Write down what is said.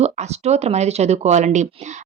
అష్టోత్తరం అనేది చదువుకోవాలండి.